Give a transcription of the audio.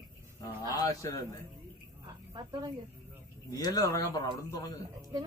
ആ അക്ഷരല്ലേ? നീയല്ലേ തുടങ്ങാൻ പറഞ്ഞ, അവിടുന്ന് തുടങ്ങുക.